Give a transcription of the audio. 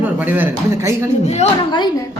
ஒரு படிவா இருக்கு. இந்த கை கழுவி. ஐயோ, நான் கழுவினேன்.